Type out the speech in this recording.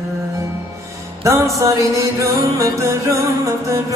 Dansar in i rum efter rum efter.